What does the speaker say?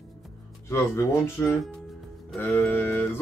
Się zaraz wyłączy.